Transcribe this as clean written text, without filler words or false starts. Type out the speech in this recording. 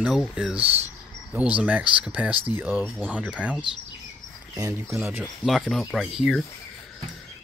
Know is it holds the max capacity of 100 pounds, and you can lock it up right here.